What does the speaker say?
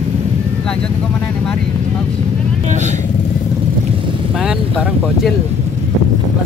Lanjut ke mana nih, mari. Mangan bareng bocil.